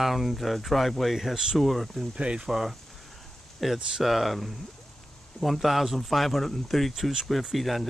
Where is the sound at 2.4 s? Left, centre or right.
Centre.